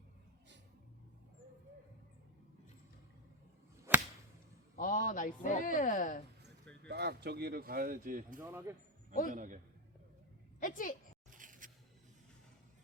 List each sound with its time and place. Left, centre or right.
3.9 s whip: centre
4.8 s speech: left
6.8 s speech: right
8.4 s speech: centre
9.3 s a man's voice: right
10.6 s speech: left
11.3 s a sound: right